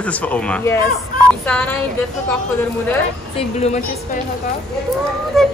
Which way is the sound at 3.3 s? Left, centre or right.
Left.